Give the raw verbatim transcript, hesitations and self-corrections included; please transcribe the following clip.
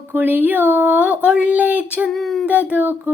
ಕುಳಿಯೋ ಒಳ್ಳೆ ಚಂದದೋ.